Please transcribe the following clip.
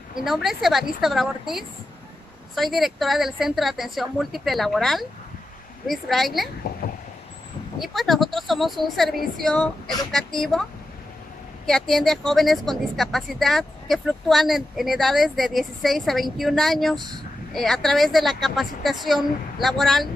Mi nombre es Evarista Bravo Ortiz, soy directora del Centro de Atención Múltiple Laboral, Luis Braille, y pues nosotros somos un servicio educativo que atiende a jóvenes con discapacidad que fluctúan en edades de 16 a 21 años a través de la capacitación laboral.